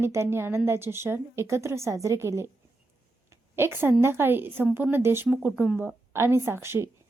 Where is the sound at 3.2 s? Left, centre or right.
Right.